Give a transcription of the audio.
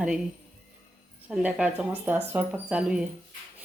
अरे, संध्याकाळचं मस्त आज स्वयंपाक चालू आहे.